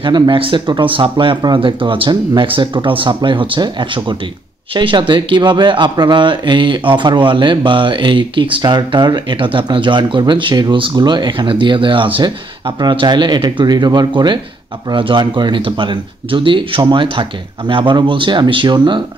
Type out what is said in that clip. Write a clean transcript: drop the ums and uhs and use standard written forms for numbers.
এখানে ম্যাক্সের total supply আপনারা দেখতে পাচ্ছেন, ম্যাক্সের টোটাল সাপ্লাই হচ্ছে 100 কোটি। সেই সাথে কিভাবে আপনারা এই অফার ওয়ালে বা এই কিকস্টার্টার এটাতে আপনারা জয়েন করবেন সেই রুলসগুলো এখানে দিয়ে দেওয়া আছে। আপনারা চাইলে এটা একটু রিড ওভার করে আপনারা জয়েন করে নিতে পারেন যদি সময় থাকে। আমি আবারও বলছি, আমি শিওর না।